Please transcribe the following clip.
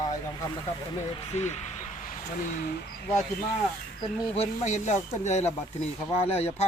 ายคำนะครับพ่อแม่ FC วันนี้ว่าที่มาเป็นหมู่เพิ่นมาเห็นแล้วเป็นไงละบัดทีนี้เขาว่าแล้วอย่าพา